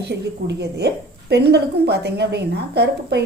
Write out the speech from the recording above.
அதிகரிக்கக்கூடியது. பெண்களுக்கும் பார்த்தீங்க அப்படின்னா கருப்பு பை.